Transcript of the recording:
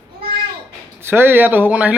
সেই ইয়াত অহুকণ আহিলে।